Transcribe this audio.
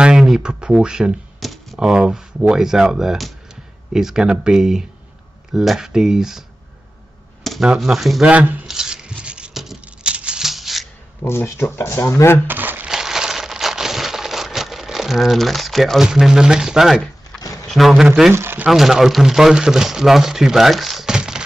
Tiny proportion of what is out there is going to be lefties. No, nothing there. Well, let's drop that down there. And let's get opening the next bag. Do you know what I'm going to do? I'm going to open both of the last two bags.